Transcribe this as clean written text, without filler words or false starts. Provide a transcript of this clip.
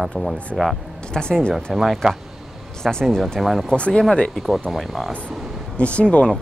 と思うんですが、北千住の手前か、北千住の手前の小菅まで行こうと思います。日清紡の。